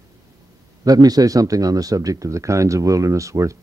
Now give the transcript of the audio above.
Let me say something on the subject of the kinds of wilderness worth